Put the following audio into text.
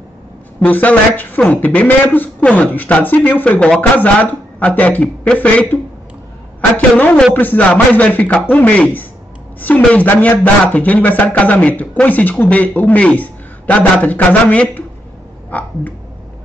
Meu select from TB membros, quando estado civil foi igual a casado, até aqui perfeito. Aqui eu não vou precisar mais verificar o mês, se o mês da minha data de aniversário de casamento coincide com o mês da data de casamento.